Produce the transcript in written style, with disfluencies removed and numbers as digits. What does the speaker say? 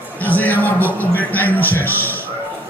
কাজেই আমার বক্তব্যের টাইমও শেষ।